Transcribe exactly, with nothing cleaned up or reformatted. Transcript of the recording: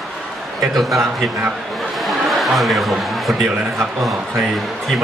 แกจดตารางผิดนะครับ ก็เหลือผมคนเดียวแล้วนะครับ ก็ใครที่